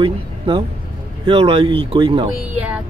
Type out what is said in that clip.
Now? Where are we going now? We are